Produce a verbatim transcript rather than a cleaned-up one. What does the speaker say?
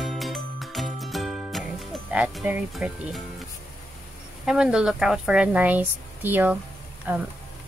Look at that, very pretty. I'm on the lookout for a nice teal um,